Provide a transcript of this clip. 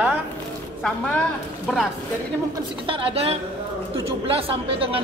Sama beras. Jadi ini mungkin sekitar ada 17 sampai dengan